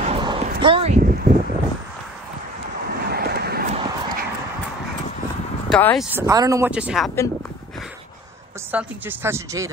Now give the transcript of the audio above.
Hurry! Guys, I don't know what just happened, but something just touched Jayden.